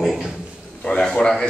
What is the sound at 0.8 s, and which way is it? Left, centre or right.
Speech, centre.